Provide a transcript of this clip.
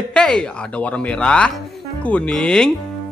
Hei, ada warna merah, kuning,